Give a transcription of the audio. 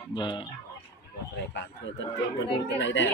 បាទ មកប្រែបានធ្វើទៅមិនรู้ទៅណីដែរ។